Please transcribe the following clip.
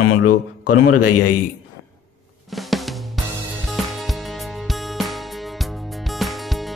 కనుమరుగయ్యాయి.